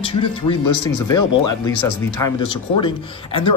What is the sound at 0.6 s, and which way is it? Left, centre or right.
Speech, left.